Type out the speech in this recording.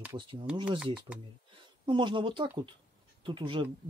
Пластина. Нужно здесь померить. Ну, можно вот так вот. Тут уже.